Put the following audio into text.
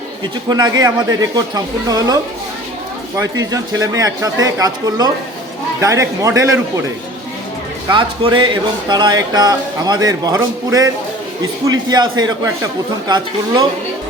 কিছুক্ষণ আগে আমাদের রেকর্ড সম্পূর্ণ হলো। 35 জন ছেলে মেয়ে একসাথে কাজ করলো ডাইরেক্ট মডেলের উপরে কাজ করে, এবং তারা একটা আমাদের বহরমপুরের স্কুল ইতিহাসে এরকম একটা প্রথম কাজ করলো।